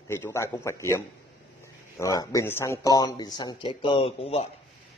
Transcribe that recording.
Thì chúng ta cũng phải kiếm. Bình xăng con, bình xăng chế cơ cũng vậy.